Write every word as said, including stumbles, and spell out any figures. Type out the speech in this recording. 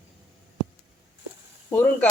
முருங்கைக்காய்.